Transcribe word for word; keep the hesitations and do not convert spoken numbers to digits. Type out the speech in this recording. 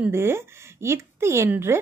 இத்து என்று.